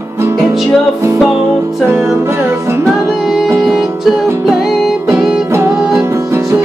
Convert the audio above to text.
It's your fault and there's nothing to blame me but.